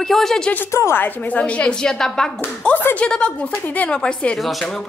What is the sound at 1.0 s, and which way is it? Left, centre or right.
A woman's voice, left.